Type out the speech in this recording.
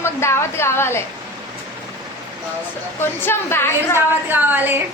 మాకు దావత్ కావాలి కొంచెం. బ్యాక్ దావత్ కావాలి.